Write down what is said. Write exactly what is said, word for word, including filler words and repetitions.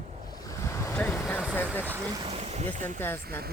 Cześć, witam serdecznie. Jestem teraz nad